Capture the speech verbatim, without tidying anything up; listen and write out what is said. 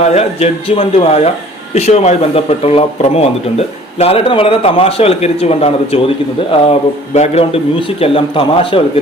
ജഡ്ജ്മെന്റുമായ വിഷയവുമായി ബന്ധപ്പെട്ടുള്ള പ്രൊമോ വന്നിട്ടുണ്ട്. ലാലേട്ടൻ വളരെ തമാശവൽക്കരിച്ചുകൊണ്ടാണ് അത് ചോദിക്കുന്നത്. ബാക്ക്ഗ്രൗണ്ട് മ്യൂസിക് എല്ലാം തമാശവൽക്കരിച്ച്.